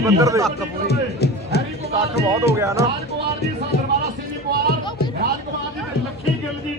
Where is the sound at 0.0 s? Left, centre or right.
Centre.